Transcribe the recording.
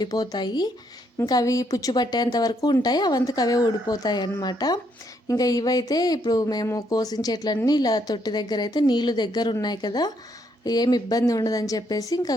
ఊడిపోతాయి. ఇంకా అవి పుచ్చు పట్టేంత వరకు ఉంటాయి, అవంతకు అవే ఊడిపోతాయి అన్నమాట. ఇంకా ఇవైతే ఇప్పుడు మేము కోసిన చెట్లన్నీ ఇలా తొట్టి దగ్గర అయితే నీళ్ళు దగ్గర ఉన్నాయి కదా, ఏమి ఇబ్బంది ఉండదని చెప్పేసి ఇంకా.